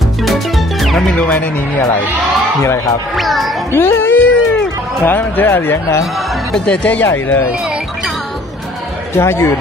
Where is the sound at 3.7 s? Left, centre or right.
Left.